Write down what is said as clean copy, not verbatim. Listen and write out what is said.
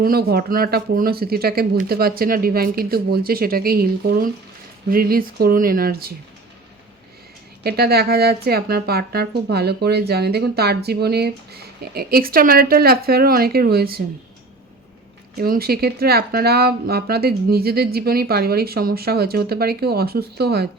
পুরনো ঘটনাটা, পুরনো স্মৃতিটাকে ভুলতে পারছে না। ডিভাইন কিন্তু বলছে সেটাকে হিল করুন, রিলিজ করুন এনার্জি। এটা দেখা যাচ্ছে আপনার পার্টনার খুব ভালো করে জানে। দেখুন, তার জীবনে এক্সট্রা ম্যারিটাল অ্যাফেয়ারও অনেকে রয়েছেন এবং সেক্ষেত্রে আপনারা আপনাদের নিজেদের জীবনেই পারিবারিক সমস্যা হয়েছে, হতে পারে কেউ অসুস্থ হয়।